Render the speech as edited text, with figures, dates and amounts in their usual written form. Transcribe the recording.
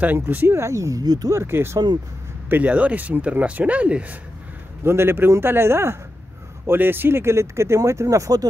Inclusive hay youtubers que son peleadores internacionales, donde le preguntás la edad o le decís que te muestre una foto.